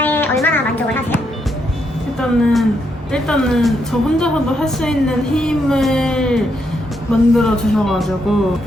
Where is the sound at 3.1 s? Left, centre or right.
Centre.